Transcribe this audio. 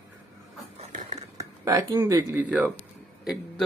Packing देख लीजिए आप, एकदम।